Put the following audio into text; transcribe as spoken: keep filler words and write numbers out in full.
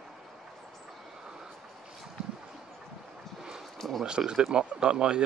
Almost looks a bit like my.